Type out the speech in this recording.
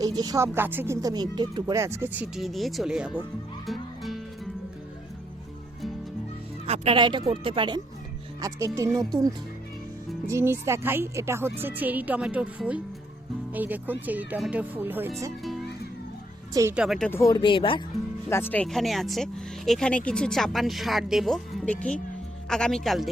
এই যে সব গাছে কিন্তু আমি একটু একটু করে আজকে ছিটিয়ে দিয়ে চলে যাব। আপনারা এটা করতে পারেন। আজকে একটি নতুন জিনিস দেখাই, এটা হচ্ছে চেরি টমেটোর ফুল। এই দেখুন চেরি টমেটোর ফুল হয়েছে, চেরি টমেটো ধরবে এবার। গাছটা এখানে আছে, এখানে কিছু চাপান সার দেব, দেখি আগামীকাল।